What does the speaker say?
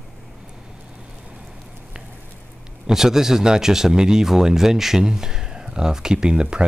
And so this is not just a medieval invention of keeping the